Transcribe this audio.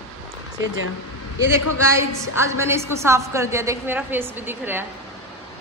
ये देखो गाइस, आज मैंने इसको साफ कर दिया, देख मेरा फेस भी दिख रहा है।